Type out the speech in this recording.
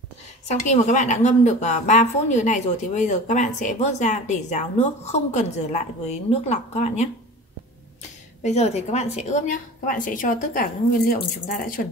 Sau khi mà các bạn đã ngâm được 3 phút như thế này rồi thì bây giờ các bạn sẽ vớt ra để ráo nước, không cần rửa lại với nước lọc các bạn nhé. Bây giờ thì các bạn sẽ ướp nhé. Các bạn sẽ cho tất cả các nguyên liệu mà chúng ta đã chuẩn.